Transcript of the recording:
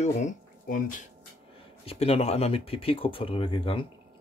Und ich bin da noch einmal mit PP-Kupfer drüber gegangen.